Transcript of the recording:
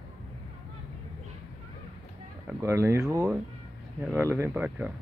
Agora ela enjoou e agora ela vem pra cá.